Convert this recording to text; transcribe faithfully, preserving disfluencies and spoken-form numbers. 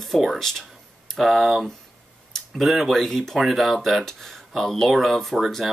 Forced. Um, but anyway, he pointed out that uh, Laura, for example,